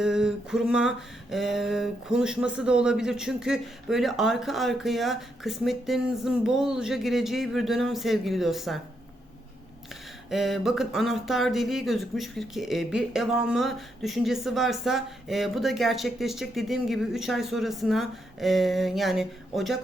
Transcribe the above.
Kurma konuşması da olabilir. Çünkü böyle arka arkaya kısmetlerinizin bolca geleceği bir dönem sevgili dostlar. Bakın anahtar deliği gözükmüş, bir ev alma düşüncesi varsa bu da gerçekleşecek. Dediğim gibi 3 ay sonrasına yani Ocak.